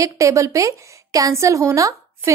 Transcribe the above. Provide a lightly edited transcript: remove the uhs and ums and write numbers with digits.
एक टेबल पे कैंसिल होना।